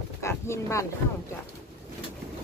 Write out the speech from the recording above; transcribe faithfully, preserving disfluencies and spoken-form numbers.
ผักกาดหินบ้านเฮาจ้ะ